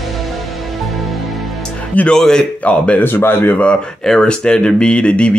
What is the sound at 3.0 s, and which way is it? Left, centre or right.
Speech, left.